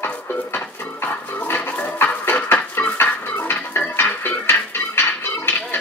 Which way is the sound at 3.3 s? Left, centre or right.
Left.